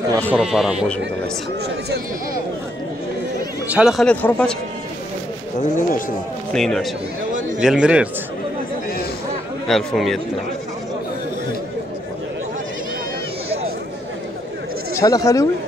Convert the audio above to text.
الخروف راه موجود الله يسخر. شحال اخلي خروفات؟ 22. 22 ديال مريرت 1100 درهم. شحال اخاليوي؟